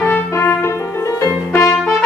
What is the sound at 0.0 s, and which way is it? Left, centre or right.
Music, left.